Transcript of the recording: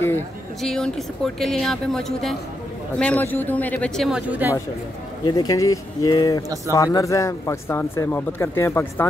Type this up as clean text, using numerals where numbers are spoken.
जी, उनकी सपोर्ट के लिए यहाँ पे मौजूद हैं। मैं मौजूद हूँ, मेरे बच्चे मौजूद हैं। माशाअल्लाह। ये देखें जी, ये फॉरेनर्स हैं, पाकिस्तान से मोहब्बत करते हैं, पाकिस्तान।